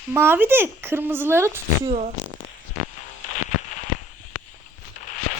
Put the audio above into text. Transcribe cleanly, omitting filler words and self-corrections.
Mavi de kırmızıları tutuyor.